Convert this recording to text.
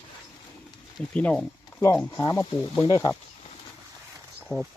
ให้พี่น้องลองหามาปลูกเบิ่งเด้อครับ ขอบ